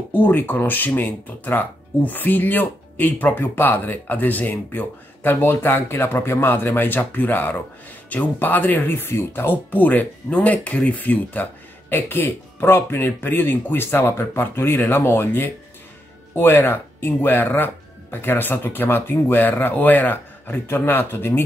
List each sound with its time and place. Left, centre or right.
0.1 s speech: left